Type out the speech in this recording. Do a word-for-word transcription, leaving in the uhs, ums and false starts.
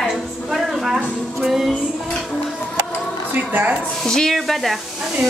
Marunong ka? Sweet dance? Jirbada. Ano yun?